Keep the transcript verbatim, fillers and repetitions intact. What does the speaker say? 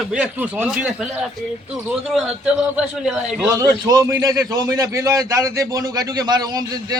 બે તું શાંતિ રાખ. ભલે આ તે તું રોજ રોજ હપ્તો માંગવા શું લેવા હેડ્યો? રોજ રોજ છ મહિના છે, છ મહિના પેલો આવે તારે તે બોનું કાઢ્યું કે મારે ઓમ છે ને તેમ.